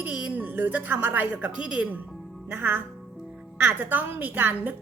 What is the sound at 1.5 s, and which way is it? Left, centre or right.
Speech, centre.